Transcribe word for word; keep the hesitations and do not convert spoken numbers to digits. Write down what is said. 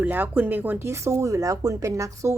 แล้ว คุณเป็นคนที่สู้อยู่แล้ว คุณเป็นนักสู้